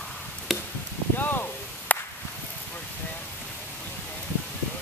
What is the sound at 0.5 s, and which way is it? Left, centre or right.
Chop, centre.